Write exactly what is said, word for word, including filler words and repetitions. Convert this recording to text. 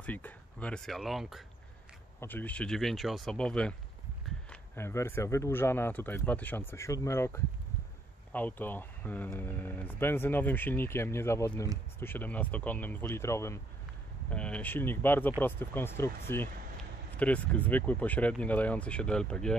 Wersja long, oczywiście dziewięcioosobowy, wersja wydłużana, tutaj dwa tysiące siódmy rok. Auto z benzynowym silnikiem niezawodnym, stu siedemnastokonnym, dwulitrowym. Silnik bardzo prosty w konstrukcji, wtrysk zwykły, pośredni, nadający się do L P G.